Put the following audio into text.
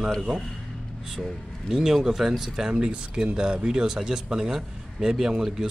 இருக்கும். ஸோ நீங்கள் உங்கள் ஃப்ரெண்ட்ஸ் ஃபேமிலிஸ்க்கு இந்த வீடியோ சஜஸ்ட் பண்ணுங்கள். மேபி அவங்களுக்கு யூஸ்.